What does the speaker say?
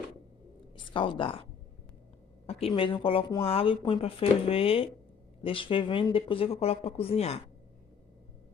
escaldar. Aqui mesmo eu coloco uma água e ponho pra ferver, deixo fervendo, depois é que eu coloco pra cozinhar.